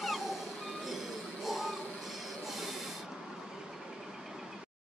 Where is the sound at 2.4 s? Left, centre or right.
Centre.